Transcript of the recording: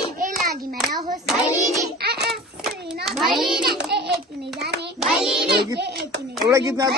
ए लागिमा रहोस्। आ आ सुनिन। ए यति नै जाने। ए यति नै। एउटा गीत।